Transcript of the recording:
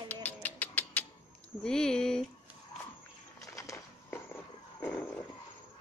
Di.